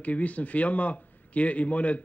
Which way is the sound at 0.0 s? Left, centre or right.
Left.